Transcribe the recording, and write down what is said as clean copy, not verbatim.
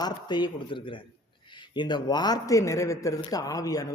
வார்த்தையை கொடுத்திருக்கிறார். இந்த வார்த்தையை நிறைவேற்றுறதுக்கு ஆவியானவர்.